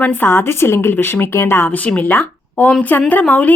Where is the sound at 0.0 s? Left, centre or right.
Left.